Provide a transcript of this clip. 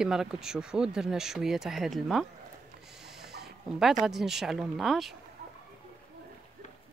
كما راكم تشوفوا درنا شوية تاع هاد الماء، ومن بعد غادي نشعلوا النار.